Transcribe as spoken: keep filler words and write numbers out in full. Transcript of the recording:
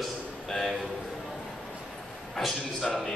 Um, I shouldn't start naming.